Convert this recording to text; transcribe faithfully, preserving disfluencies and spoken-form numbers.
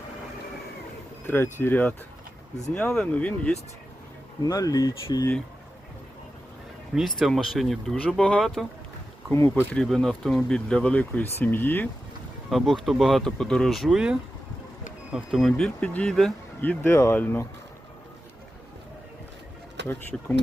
Третій ряд зняли, але він є в наличии. Місця в машині дуже багато. Кому потрібен автомобіль для великої сім'ї або хто багато подорожує, автомобіль підійде ідеально. Так що кому